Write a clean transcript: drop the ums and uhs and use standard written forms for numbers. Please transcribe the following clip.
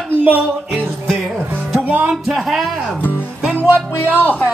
More is there to want to have than what we all have?